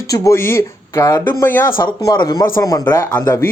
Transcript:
போய் கடுமையாக சரத்குமாரை விமர்சனம் பண்ணுற அந்த.